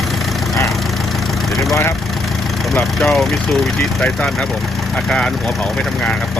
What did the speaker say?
เสร็จเรียบร้อยครับ สำหรับเจ้ามิตซูบิชิไทรทันครับผมอาการหัวเผาไม่ทำงานครับต